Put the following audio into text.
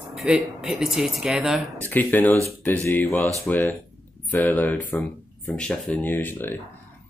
Put the two together. It's keeping us busy whilst we're furloughed from chefing usually.